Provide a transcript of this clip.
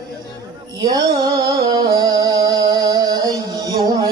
يا أيها.